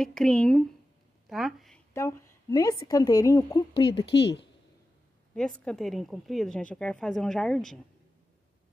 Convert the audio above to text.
Alecrim, tá? Então, nesse canteirinho comprido aqui, nesse canteirinho comprido, gente, eu quero fazer um jardim.